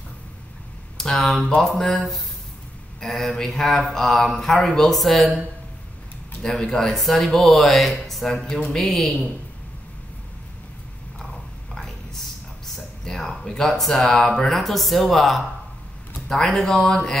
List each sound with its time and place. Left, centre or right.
0.9 s speech: centre
6.4 s speech: centre
11.7 s a sound: centre
12.7 s speech: centre